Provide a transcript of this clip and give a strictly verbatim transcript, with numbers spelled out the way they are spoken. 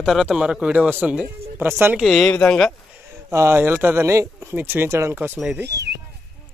తర్వాత మరొక వీడియో వస్తుంది. ప్రస్తుతానికి ఏ విధంగా వెళ్తుందని మీకు చూపించడానికి కోసమే ఇది.